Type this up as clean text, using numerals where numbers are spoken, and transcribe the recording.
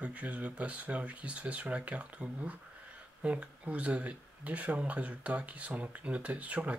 Focus ne veut pas se faire vu qu'il se fait sur la carte au bout. Donc vous avez différents résultats qui sont donc notés sur la